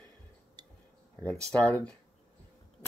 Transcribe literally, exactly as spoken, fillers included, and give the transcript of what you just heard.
I got it started.